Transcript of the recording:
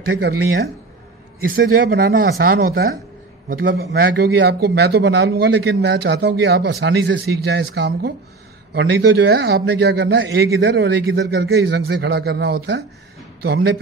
इकट्ठे कर ली हैं। इससे जो है बनाना आसान होता है। मतलब मैं क्योंकि आपको मैं तो बना लूँगा, लेकिन मैं चाहता हूँ कि आप आसानी से सीख जाएं इस काम को। और नहीं तो जो है आपने क्या करना है, एक इधर और एक इधर करके इस ढंग से खड़ा करना होता है। तो हमने।